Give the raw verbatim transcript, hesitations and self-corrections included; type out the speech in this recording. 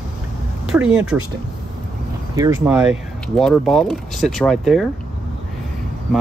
Pretty interesting. Here's my water bottle, sits right there.